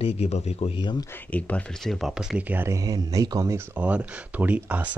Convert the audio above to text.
Give away को ही हम एक बार फिर से वापस लेके आ रहे हैं, नई कॉमिक्स और थोड़ी आसान।